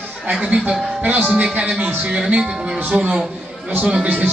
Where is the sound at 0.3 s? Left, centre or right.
Right.